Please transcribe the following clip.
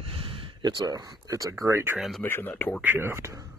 It's a great transmission, that TorqShift.